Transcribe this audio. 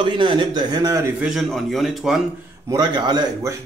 بينا نبدأ هنا revision on unit 1، مراجعة على الوحدة.